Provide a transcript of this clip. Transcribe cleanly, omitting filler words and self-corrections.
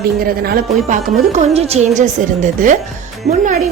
அப்படிங்கிறதுனால போய் பார்க்கும்போது கொஞ்சம் சேஞ்சஸ் இருந்தது. முன்னாடி.